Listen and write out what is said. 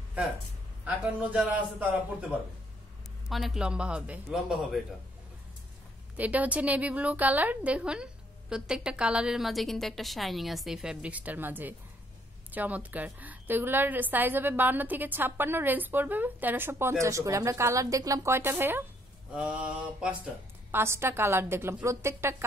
হ্যাঁ, 58 যারা আছে তারা পড়তে পারবে। অনেক লম্বা হবে, লম্বা হবে এটা। তো এটা হচ্ছে navy blue colour. দেখুন প্রত্যেকটা কালারের মাঝে কিন্তু একটা শাইনিং আছে এই ফ্যাব্রিক্সটার মাঝে, চমৎকার। তো এগুলার সাইজ হবে 52 থেকে 56, রেঞ্জ পড়বে 1350 করে। আমরা কালার দেখলাম কয়টা ভাইয়া? পাঁচটা। পাঁচটা কালার দেখলাম। প্রত্যেকটা।